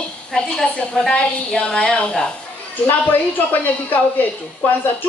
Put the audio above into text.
Katika sekondari ya Mayanga. Tunapoitwa kwenye vikao vyetu, kwanza tu.